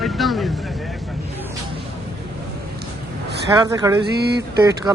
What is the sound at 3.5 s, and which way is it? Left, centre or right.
Speech, centre.